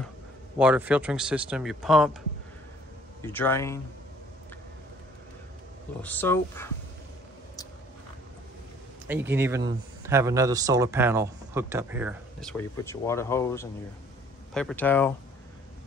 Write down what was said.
Water filtering system, your pump, your drain, a little soap. And you can even have another solar panel hooked up here. This is where you put your water hose and your paper towel.